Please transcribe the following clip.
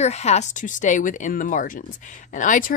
Has to stay within the margins. And I turn